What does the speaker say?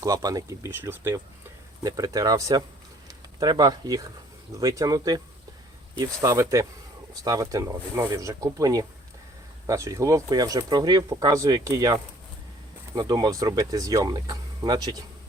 Клапан, який більш люфтив, не притирався. Треба їх витягнути і вставити нові. Нові вже куплені. Значить, головку я вже прогрів, показую, який я надумав зробити зйомник. Значить,